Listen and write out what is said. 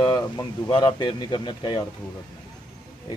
मग दुबारा पेरणी करण्यात काही अर्थ उरत नाही.